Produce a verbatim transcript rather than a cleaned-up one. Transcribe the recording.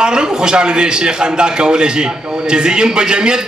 خوشاله دی شي، خندا کولی شي چې زه یم په جمعیت.